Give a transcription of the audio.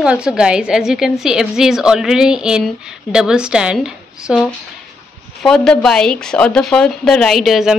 Also guys, as you can see, FZ is already in double stand. So for the bikes or for the riders, I'm